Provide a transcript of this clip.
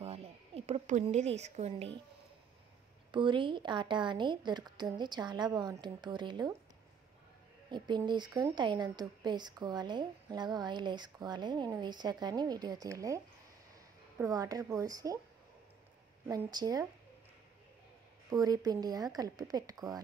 ఇప్పుడు పిండి తీసుకోండి. పూరి ఆట అని దొరుకుతుంది, చాలా బాగుంటుంది పూరీలు. ఈ పిండి తీసుకొని తగినంత ఉప్పు వేసుకోవాలి, అలాగే ఆయిల్ వేసుకోవాలి. నేను వేసా కానీ వీడియో తీయలే. ఇప్పుడు వాటర్ పోసి మంచిగా పూరీ పిండిగా కలిపి పెట్టుకోవాలి.